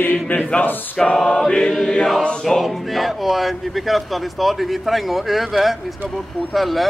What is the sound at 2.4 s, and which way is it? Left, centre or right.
Speech, centre.